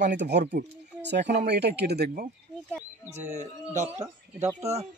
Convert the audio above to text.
পানিতে ভরপুর। সো এখন আমরা এটাই কেটে দেখব যে ডাবটা, এই ডাবটা।